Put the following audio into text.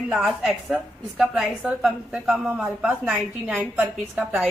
Large axle, इसका price sir कम से कम हमारे पास 99 पर पीस का प्राइस।